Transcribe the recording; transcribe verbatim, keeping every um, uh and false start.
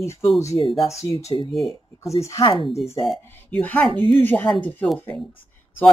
He feels you. That's you two here, because his hand is there. You hand, you use your hand to feel things. So I